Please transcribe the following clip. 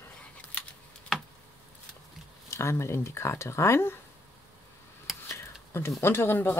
Einmal in die Karte rein. Und im unteren Bereich